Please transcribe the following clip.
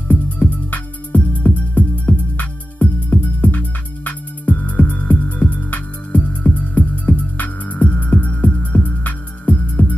(no speech)